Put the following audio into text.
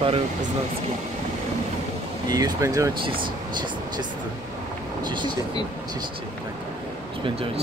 Paweł Kozlowski. I już będziemy czyści, tak. Już będziemy.